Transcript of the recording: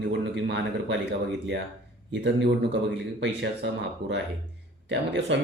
निवडणुकीत महानगरपालिका बघितल्या, इतर निवडणुका बघितल्या की पैशाचा महापूर आहे. त्यामध्ये स्वामी.